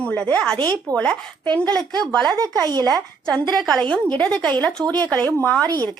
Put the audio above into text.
உள்ளது. அதே போல பெண்களுக்கு வலது கையில சந்திரகலையும் இடது கையில சூரிய கலையும் மாறி இருக்கு.